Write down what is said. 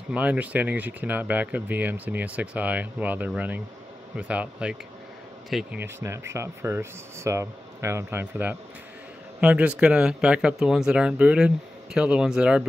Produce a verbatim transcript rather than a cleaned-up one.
My understanding is you cannot back up V Ms in E S X i while they're running without like taking a snapshot first, so I don't have time for that. I'm just gonna back up the ones that aren't booted, kill the ones that are booted.